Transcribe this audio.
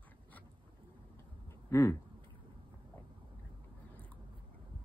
うん。